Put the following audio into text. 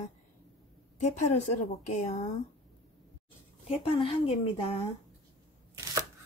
대파를 썰어 볼게요. 대파는 한 개입니다.